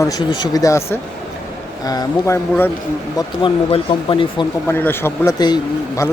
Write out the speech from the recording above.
সুযোগ সুবিধা আছে। বর্তমান mobile company, phone কোম্পানিগুলো সবগুলোতেই ভালো।